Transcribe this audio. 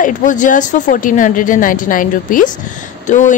It was just for 1499 rupees. तो।